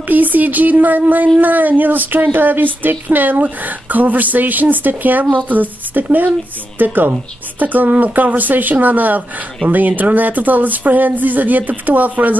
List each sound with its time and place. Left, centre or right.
0.1 s speech: right